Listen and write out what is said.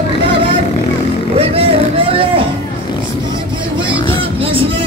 Rene Renorio. Start by Wayne.